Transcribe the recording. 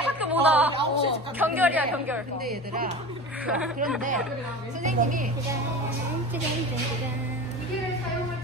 학교 뭐다. 경결이야, 경결. 근데 얘들아, 그런데 선생님이 기계를 사용할.